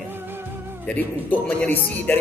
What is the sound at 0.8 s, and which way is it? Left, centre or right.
Speech, left.